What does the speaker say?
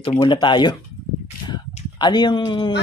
Ito muna tayo. Ano yung